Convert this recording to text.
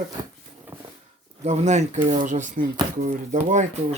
Давненько я вже з ним так говорю, давайте вже.